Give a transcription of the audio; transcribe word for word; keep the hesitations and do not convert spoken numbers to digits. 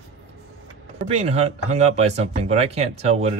We're being hung, hung up by something, but I can't tell what it